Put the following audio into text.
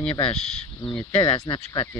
Ponieważ teraz na przykład